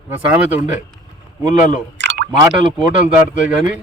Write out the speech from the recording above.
ఒక సామెత ఉండే ఊళ్ళల్లో, మాటలు కోటలు దాటుతాయి కానీ.